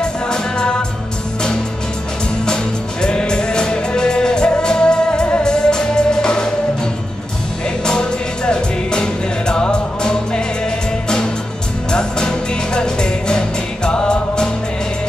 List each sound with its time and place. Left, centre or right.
0.0 s music: left
2.4 s music: left
7.8 s music: left
11.9 s music: centre